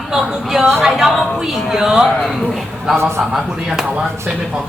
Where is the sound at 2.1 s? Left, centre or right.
Centre.